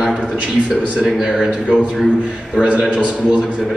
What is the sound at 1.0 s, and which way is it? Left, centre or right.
Mantra, centre.